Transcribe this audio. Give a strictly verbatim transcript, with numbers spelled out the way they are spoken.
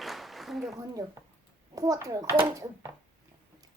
건져, 건져. 토마토를 건져.